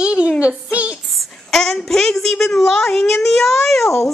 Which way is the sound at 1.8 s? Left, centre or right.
Centre.